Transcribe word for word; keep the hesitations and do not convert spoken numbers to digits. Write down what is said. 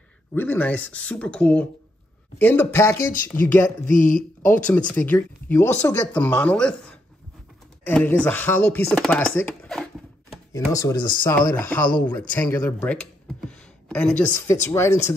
Really nice, super cool. In the package, you get the Ultimates figure. You also get the monolith, and it is a hollow piece of plastic, you know, so it is a solid, hollow, rectangular brick, and it just fits right into